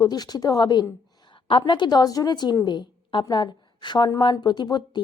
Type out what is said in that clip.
প্রতিষ্ঠিত হবেন, আপনাকে 10 জনে চিনবে, আপনার সম্মান প্রতিপত্তি।